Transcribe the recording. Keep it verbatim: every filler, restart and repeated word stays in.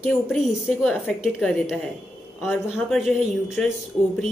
के ऊपरी हिस्से को अफेक्टेड कर देता है और वहाँ पर जो है यूट्रस, ओवरी।